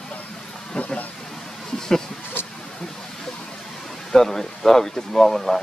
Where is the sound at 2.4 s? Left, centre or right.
Left.